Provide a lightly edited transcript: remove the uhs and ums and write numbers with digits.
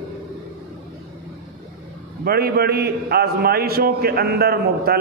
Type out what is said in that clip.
बड़ी बड़ी आजमाइशों के अंदर मुब्तला।